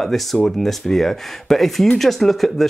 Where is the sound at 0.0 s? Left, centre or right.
Centre.